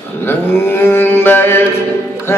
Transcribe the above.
Lang bij het.